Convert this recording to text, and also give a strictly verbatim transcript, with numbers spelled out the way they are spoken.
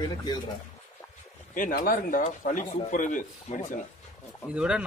கேளுடா. ஏய் நல்லா இருக்கும்டா, சளி சூப்பர் இது மெடிசன். இது விட.